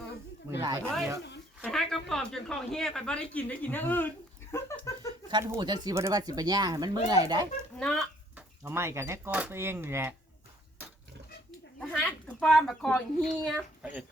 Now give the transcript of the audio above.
มื้อหลาย เฮ้ย ไปหากระป๋อมจนของเฮียไปบ่ได้กิน ได้กินอย่างอื่น คันฮู้จังสิบ่ได้ว่าสิไปย่างให้มันเมื่อยได้ เนาะ หน่อไม้กันแน่กอตัวเองนี่แหละ ไปหากระป๋อมมาของเฮีย พระเอก